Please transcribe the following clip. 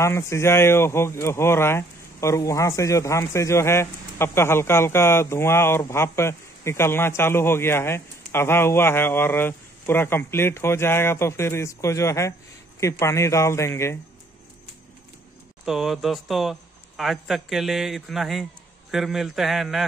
धान सिंचाई हो रहा है और वहाँ से जो धान से जो है आपका हल्का हल्का धुआं और भाप निकलना चालू हो गया है, आधा हुआ है और पूरा कंप्लीट हो जाएगा तो फिर इसको जो है कि पानी डाल देंगे। तो दोस्तों आज तक के लिए इतना ही, फिर मिलते हैं नेक्स्ट।